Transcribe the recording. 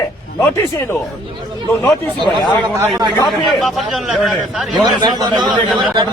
Notice నువ్వు notice.